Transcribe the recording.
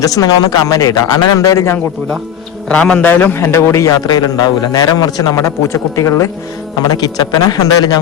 Just നിങ്ങളൊന്ന് comment ചെയ്താ. അണ്ണൻ എന്തായാലും ഞാൻ കൂട്ടൂല, റാം എന്തായാലും എന്റെ കൂടെ ഈ യാത്രയിൽ ഉണ്ടാവൂല. നേരെ മറിച്ച് നമ്മുടെ പൂച്ചക്കുട്ടികളിൽ നമ്മുടെ കിച്ചപ്പനെ എന്തായാലും ഞാൻ